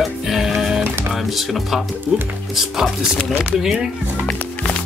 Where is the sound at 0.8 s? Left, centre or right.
Right.